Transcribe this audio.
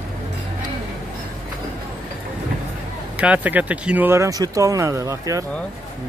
Katta-katta kinolar ham shu yerda olinadi, Baxtiyor.